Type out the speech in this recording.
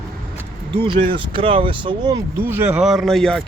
Дуже яскравий салон, дуже гарна якість.